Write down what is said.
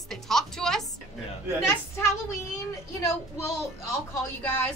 They talk to us. Yeah. Next Halloween, you know, I'll call you guys.